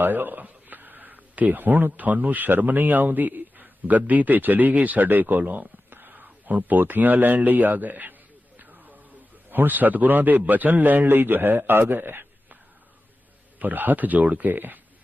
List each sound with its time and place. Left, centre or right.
0.0 s speech: right
8.5 s a sound: right
9.5 s a man's voice: right
13.6 s a man's voice: right